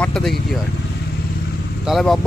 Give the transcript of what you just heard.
আমারটা দেখি কি হয়। তাহলে।